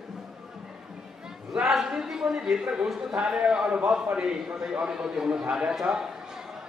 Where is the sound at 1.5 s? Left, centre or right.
Centre.